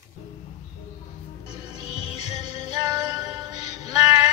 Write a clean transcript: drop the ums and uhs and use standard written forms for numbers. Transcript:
Even though my